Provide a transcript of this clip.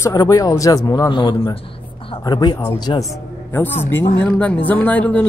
Arabayı alacağız mı onu anlamadım ben. Arabayı alacağız. Ya siz benim yanımdan ne zaman ayrılıyorsunuz?